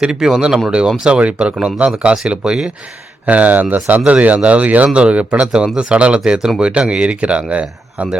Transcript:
திருப்பி வந்து நம்மளுடைய வம்சாவழி பிறக்கணும் தான் அந்த காசியில் போய் அந்த சந்ததி, அதாவது இறந்த ஒரு பிணத்தை வந்து சடலத்தை எடுத்துன்னு போயிட்டு அங்கே எரிக்கிறாங்க அந்த.